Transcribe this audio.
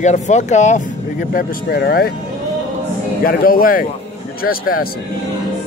You gotta fuck off or you get pepper sprayed, all right? You gotta go away. You're trespassing.